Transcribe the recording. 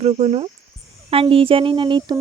ಇಬ್ರಿಗೂ. ಆ್ಯಂಡ್ ಈ ಜರ್ನಿನಲ್ಲಿ ತುಂಬ.